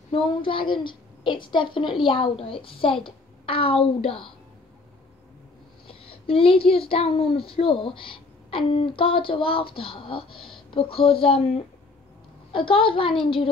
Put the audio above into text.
Normal dragons, it's definitely Alder. It said Alder. Lydia's down on the floor and guards are after her because a guard ran into the